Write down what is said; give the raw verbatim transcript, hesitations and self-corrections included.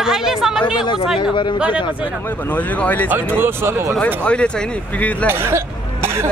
अहिलेसम्म केही उ छैन, गरेको छैन। मैले भन्नु खोजेको अहिले चाहिँ अहिले चाहिँ नि पीडितलाई होइन।